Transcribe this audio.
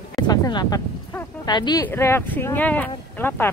Vaksin lapar. Tadi reaksinya lapar.